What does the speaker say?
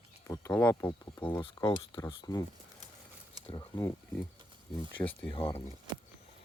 Поталапав, пополоскав, страснув, стряхнув, і він чистий, гарний.